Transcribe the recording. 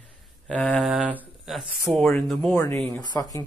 At 4 in the morning, fucking.